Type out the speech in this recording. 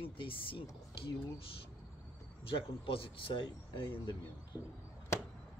35 quilos, já com depósito cheio em andamento.